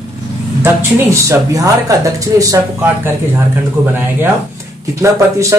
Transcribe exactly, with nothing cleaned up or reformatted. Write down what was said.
दक्षिणी हिस्सा, बिहार का दक्षिणी हिस्सा को काट करके झारखंड को बनाया गया। कितना प्रतिशत?